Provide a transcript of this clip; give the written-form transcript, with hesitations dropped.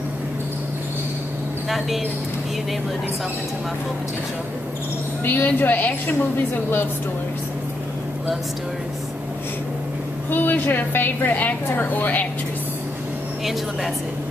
Not being able to do something to my full potential. Do you enjoy action movies or love stories? Love stories. Who is your favorite actor or actress? Angela Bassett.